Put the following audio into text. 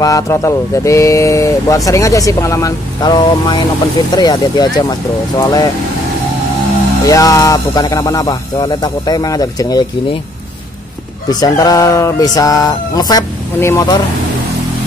Throttle. Jadi buat sering aja sih pengalaman. Kalau main open filter ya hati-hati aja Mas Bro. Soalnya ya bukannya kenapa-napa, soalnya takutnya emang ada kejadian kayak gini, bisa ntar bisa nge-vape ini motor.